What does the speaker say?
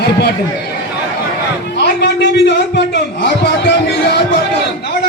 ஆர்ப்பாட்டம். ஆர்ப்பாட்டம் இது ஆர்ப்பாட்டம். ஆர்ப்பாட்டம் இது ஆர்ப்பாட்டம்.